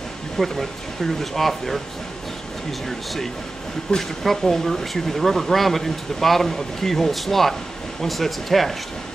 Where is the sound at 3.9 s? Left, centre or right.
Left.